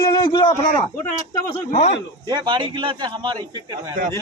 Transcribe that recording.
এগুলো আপনারা? ওটা একটা বছর ঘুরে গেল। যে বাড়িগুলাতে আমার ইফেক্টেড।